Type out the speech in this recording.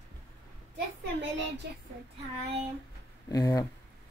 Just a minute, just a time. Yeah.